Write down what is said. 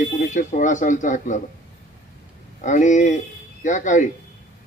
1916 सालचा हा क्लब आहे आणि त्या काळी.